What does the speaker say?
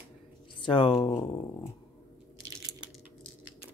So.